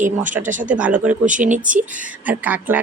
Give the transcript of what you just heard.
এই মশলাটার সাথে ভালো করে কষিয়ে নিচ্ছি। আর কাঁকড়া।